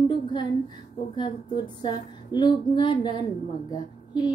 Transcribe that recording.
Dughan ug hangtod sa lubnganan maga.